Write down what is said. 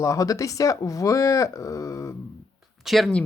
Лагодитися в червні.